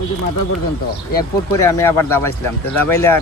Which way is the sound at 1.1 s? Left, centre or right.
Centre.